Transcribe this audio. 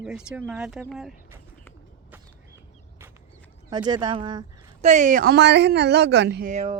બસ જો માં તમારે હજે તો આમાં તો એ અમારે હે ને લગન હે.